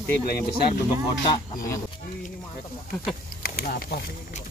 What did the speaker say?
Bilangnya besar bebek kotak. Kenapa?